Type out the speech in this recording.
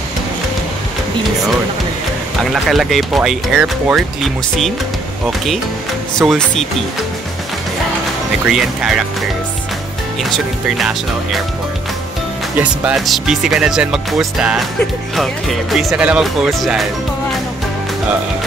Limousine. Yun. Ang nakalagay po ay Airport Limousine. Okay? Seoul City. Ayan. May Korean characters. Incheon International Airport. Yes, Batch. Busy ka na dyan mag-post, ha? Okay. Busy ka na mag-post dyan. Paano ko? Oo.